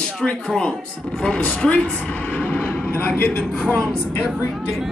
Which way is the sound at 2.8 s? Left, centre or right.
Left.